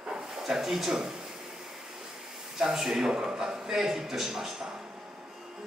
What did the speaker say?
ジャッキー・チュン、張学友が歌ってヒットしました。